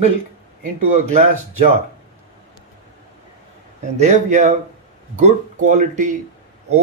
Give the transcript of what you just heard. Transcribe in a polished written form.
Milk into a glass jar. And there we have good quality.